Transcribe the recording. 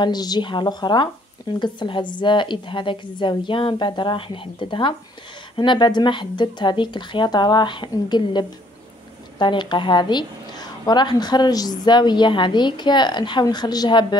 للجهة الأخرى، نقص لها الزائد هذاك الزاوية، من بعد راح نحددها. هنا بعد ما حددت هذيك الخياطة راح نقلب بالطريقة هذه، وراح نخرج الزاوية هذيك، نحاول نخرجها.